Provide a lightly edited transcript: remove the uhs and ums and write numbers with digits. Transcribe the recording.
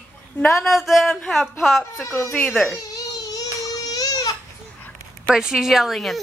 None of them have popsicles either. But she's yelling at